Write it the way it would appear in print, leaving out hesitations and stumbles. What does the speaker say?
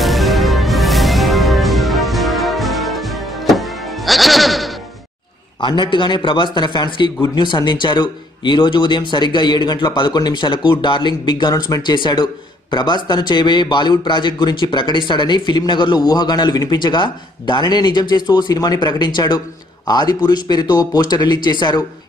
అన్నట్టుగానే ప్రభాస్ తన ఫ్యాన్స్ కి గుడ్ న్యూస్ అందించారు. ఈ రోజు ఉదయం సరిగ్గా 7:11 darling big announcement చేశాడు. ప్రభాస్ తను చేయబోయే బాలీవుడ్ ప్రాజెక్ట్ గురించి ప్రకటిస్తాడని ఫిలిం నగర్లో ఊహాగానాలు వినిపించగా దానినే నిజం చేస్తూ ఓ సినిమాని ప్రకటించాడు. ఆది పురుష్ పేరుతో పోస్టర్ రిలీజ్ చేశారు.